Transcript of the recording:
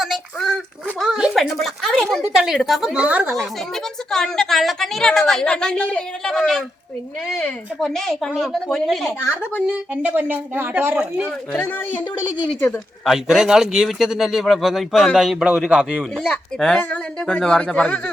ഈ പെണ്ണുമ്പിള്ള അവരെ മുമ്പിൽ തള്ളി എടുക്കാം. അപ്പൊ മാറി തള്ളാം. സെന്റിമെന്റ്സ് കണ്ട് കള്ളക്കണ്ണീരാട്ടോ. കണ്ണീരിലൊന്നും വീഴല്ലേ പൊന്നെ. പിന്നെ എന്റെ പൊന്നെ, ഈ കണ്ണീരിലൊന്നും വീഴല്ലേ. ആരുടെ പൊന്ന്? എന്റെ പൊന്ന്, എന്റെ നാട്ടുകാരുടെ പൊന്ന്. ഇത്ര നാൾ എന്റെ കൂടെ ജീവിച്ചത്. ഇത്രയും നാളും ജീവിച്ചതിനല്ലേ ഇവിടെ ഇപ്പൊ എന്താ ഇവിടെ ഒരു കഥയും ഇല്ല. ഇല്ല, ഇത്ര നാൾ എന്റെ കൂടെ എന്ന് പറഞ്ഞ പറഞ്ഞു.